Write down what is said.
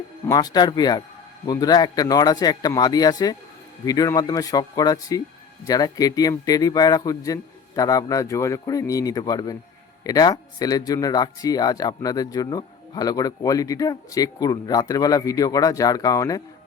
Master pair বন্ধুরা, একটা নর আছে, একটা মাদি আছে। ভিডিওর মাধ্যমে শখ করাচ্ছি। যারা কেটিএম টেডি পায়রা খুঁজছেন তারা আপনারা যোগাযোগ করে নিয়ে নিতে পারবেন। এটা সেলের জন্য রাখছি আজ আপনাদের জন্য। ভালো করে কোয়ালিটিটা চেক করুন। রাতের বেলা ভিডিও করা, যার কারণে।